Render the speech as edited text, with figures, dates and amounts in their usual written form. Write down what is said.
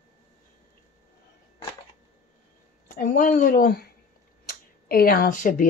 And one little 8 ounce should be